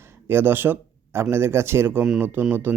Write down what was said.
প্রিয় দর্শক, আপনাদের কাছে এরকম নতুন নতুন।